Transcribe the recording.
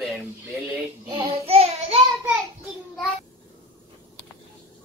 Beledi.